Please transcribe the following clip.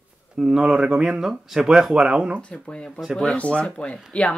No lo recomiendo. Se puede jugar a uno. Se puede, por Se puede jugar. Se puede. Y a